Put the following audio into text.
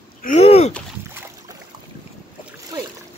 Wait.